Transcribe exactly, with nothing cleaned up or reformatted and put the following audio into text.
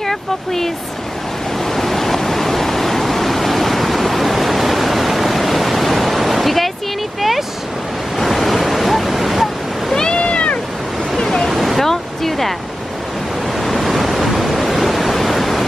Careful, please. Do you guys see any fish? There! Don't do that.